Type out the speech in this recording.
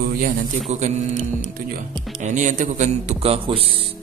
Ya, nanti aku akan tunjuk lah. Yang ni nanti aku akan tukar host.